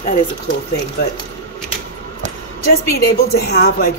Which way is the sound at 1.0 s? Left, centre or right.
Left.